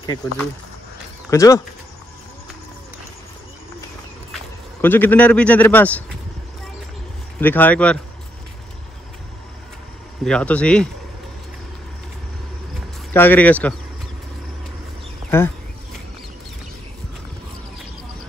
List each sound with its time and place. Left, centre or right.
0.0 s speech: centre
4.8 s a man's voice: centre
7.3 s a man's voice: centre
10.2 s a man's voice: centre
13.1 s a man's voice: centre